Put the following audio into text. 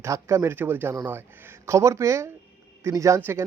ধাক্কা মেরেছে বলে জানানো হয়। খবর পেয়ে তিনি যান সেখানে।